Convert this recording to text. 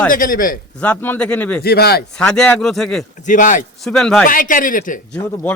দেখে নিবে। জাতমান দেখে নেবে। জি ভাই। সাদিয়া এগ্রো থেকে। জি ভাই। সুপেন ভাই, পাইকারি রেটে। যেহেতু।